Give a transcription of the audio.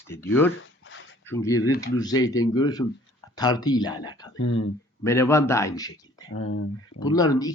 Diyor. Çünkü ritlu zeyten görüyorsun tartı ile alakalı. Menevan da aynı şekilde. Bunların